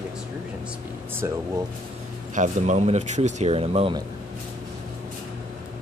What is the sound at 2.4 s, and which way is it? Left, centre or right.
Speech, right.